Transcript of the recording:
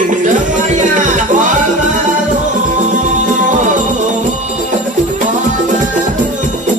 Semuanya.